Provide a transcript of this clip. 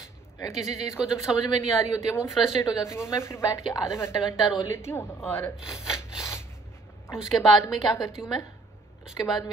किसी चीज़ को जब समझ में नहीं आ रही होती है वो फ्रस्ट्रेट हो जाती हूँ, मैं फिर बैठ के आधा घंटा घंटा रो लेती हूँ। और उसके बाद में क्या करती हूँ मैं, उसके बाद में।